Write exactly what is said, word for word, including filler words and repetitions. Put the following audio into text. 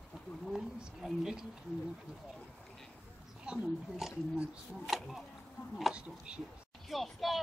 But the Royalists gained little from that victory. Cannon placed in Mount Stamford could not stop ships.